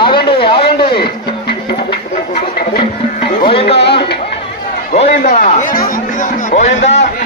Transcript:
ఆగండి ఆగండి. గోవిందా గోవిందా గోవిందా.